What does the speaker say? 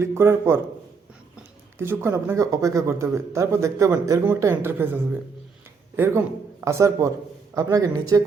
Click করার পর কিছুক্ষণ আপনাকে অপেক্ষা করতে হবে। তারপর দেখতে পাবেন এরকম একটা ইন্টারফেস আসবে। এরকম আসার পর আপনাকে নিচে।